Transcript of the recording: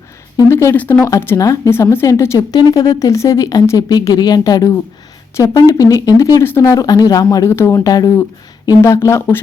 ఎందుకు ఏడుస్తున్నావు అర్చన, నీ సమస్య ఏంటో చెప్తేనే కదా తెలిసేది అని చెప్పి గిరి అంటాడు. చెప్పండి పిన్ని, ఎందుకు ఏడుస్తున్నారు అని రాము అడుగుతూ ఉంటాడు. ఇందాకలా ఉష